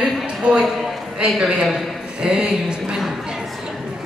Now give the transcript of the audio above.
Nyt voi, eikö vielä? Ei se mennyt.